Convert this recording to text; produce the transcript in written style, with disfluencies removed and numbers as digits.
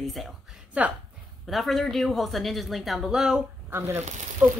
Sale. So, without further ado, WholesaleNinja's link down below. I'm gonna open